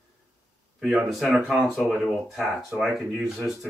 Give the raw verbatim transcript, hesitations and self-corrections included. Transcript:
be on the center console, it will attach. So I can use this to